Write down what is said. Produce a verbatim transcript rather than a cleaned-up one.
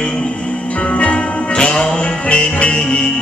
Don't need me.